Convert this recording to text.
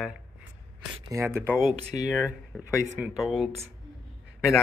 You have the bulbs here, replacement bulbs. I mean,